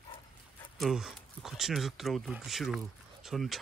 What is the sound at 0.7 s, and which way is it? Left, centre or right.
Speech, centre.